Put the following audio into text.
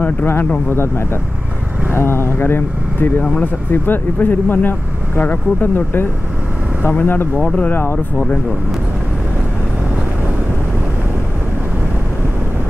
Trivandrum for that matter. കാര്യം നമ്മൾ ഇപ്പോൾ ശരിക്കും പറഞ്ഞാൽ കഴക്കൂട്ടം തൊട്ട് തമിഴ്നാട് ബോർഡർ വരെ ആ ഒരു 4 ലൈൻ റോഡാണ്.